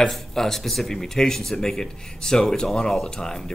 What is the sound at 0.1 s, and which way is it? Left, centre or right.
Speech, centre.